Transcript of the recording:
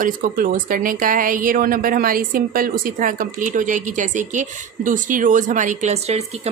और इसको क्लोज़ करने का है। ये रो नंबर हमारी सिंपल उसी तरह कंप्लीट हो जाएगी जैसे कि दूसरी रोज़ हमारी क्लस्टर्स की।